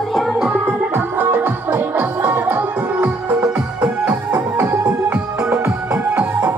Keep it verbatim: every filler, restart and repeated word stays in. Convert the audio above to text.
(no speech)